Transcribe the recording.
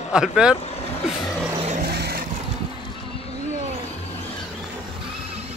Alper?